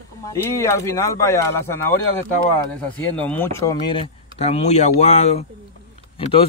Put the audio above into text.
Y al final, vaya, la zanahoria se estaba deshaciendo mucho, mire, está muy aguado. Entonces.